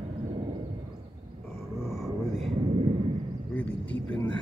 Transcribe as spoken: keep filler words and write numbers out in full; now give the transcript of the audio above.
Oh, really, really deep in the